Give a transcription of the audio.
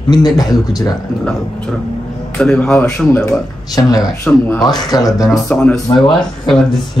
Midna dhexduu ku jiraa. Mid dhexda ku jira. Tali waxaa waa shan le waa. Shan le waay. Shan waa. Waa kala dano. Ma soconayso. May, waa kala disay.